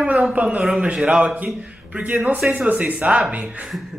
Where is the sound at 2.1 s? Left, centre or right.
Centre.